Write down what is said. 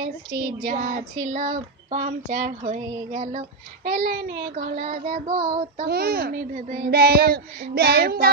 Street যা ছিল puncture হয়ে গেল, রেললাইনে গলা দেব তখন আমি ভেবেছিলাম। তারপর।